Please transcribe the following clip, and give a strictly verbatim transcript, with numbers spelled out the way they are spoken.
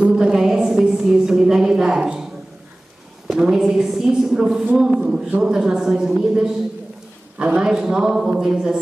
H S B C Solidariedade, num exercício profundo junto às Nações Unidas, a mais nova organização.